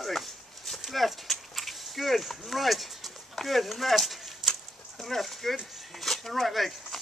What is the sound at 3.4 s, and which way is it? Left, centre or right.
Speech, centre.